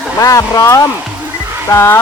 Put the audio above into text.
มาพร้อม 3